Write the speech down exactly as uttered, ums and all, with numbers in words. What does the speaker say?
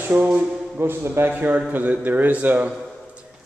Show goes to the backyard because there is a.